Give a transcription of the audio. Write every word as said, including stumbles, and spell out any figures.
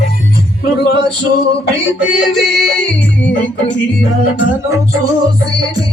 కృప చూపితివి, కృంగిన నన్ను చూసి.